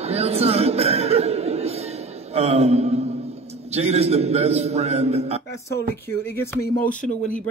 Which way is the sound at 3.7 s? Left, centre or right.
Right.